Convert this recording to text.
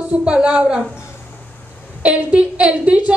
Su palabra. El dicho.